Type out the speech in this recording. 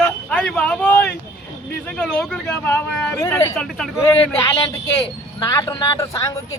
అయ్యి బాబోయ్, నిజంగా లోకులుగా బాబాయ్. టాలెంట్ కి నాటు నాటు సాంగ్ కి.